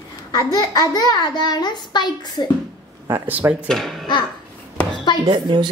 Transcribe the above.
അതാണ് spikes. Spikes. ആ, spikes.